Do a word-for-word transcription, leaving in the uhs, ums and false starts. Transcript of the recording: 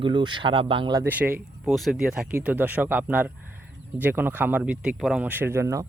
গুলো সারা বাংলাদেশে পৌঁছে দিয়ে থাকি। তো দর্শক, আপনার যে কোনো খামার ভিত্তিক পরামর্শের জন্য।